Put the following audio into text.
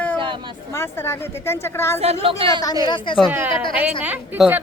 मास्तर आले होते, त्यांच्याकडे अर्ज लिहून दिला होता आम्ही रस्त्यासाठी, गटारांसाठी.